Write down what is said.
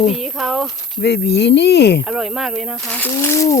สีเขา เบบีนี่ อร่อยมากเลยนะคะ อู้